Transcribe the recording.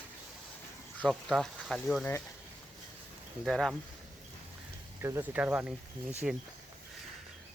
সপ্তাহ খালি অনে দেরাম। এটা হইলো সিটার পানি মেশিন।